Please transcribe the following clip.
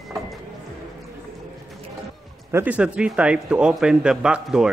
That is the three type to open the back door.